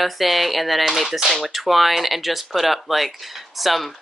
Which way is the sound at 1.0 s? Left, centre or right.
Centre.